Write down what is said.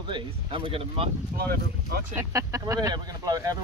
These, and we're going to blow every. Archie, come over here. We're going to blow every.